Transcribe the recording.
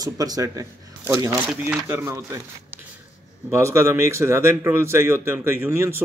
Super set है। और यहाँ पे भी यही करना होता है। बाज़ औक़ात हमें एक से ज़्यादा इंटरवल चाहिए होते हैं, उनका यूनियन।